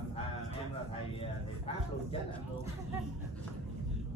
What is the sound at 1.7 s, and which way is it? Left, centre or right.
Speech, centre.